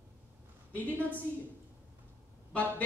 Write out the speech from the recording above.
They did not see it. But